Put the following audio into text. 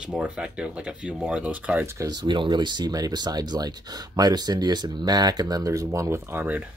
More effective, like a few more of those cards, because we don't really see many besides like Might of Cyndeous and Mac, and then there's one with Armored.